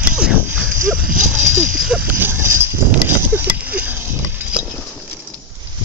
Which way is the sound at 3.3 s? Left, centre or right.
Right.